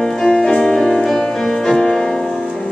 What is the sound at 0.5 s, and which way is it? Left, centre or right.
Music, centre.